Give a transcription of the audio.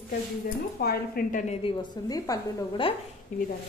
Design foil print అనేది వస్తుంది. పళ్ళులో కూడా ఈ విధంగా.